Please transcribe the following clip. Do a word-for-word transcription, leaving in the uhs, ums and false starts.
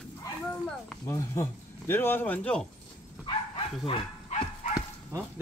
멍멍. 뭐, 내려와서 만져. 저 손으로. 어?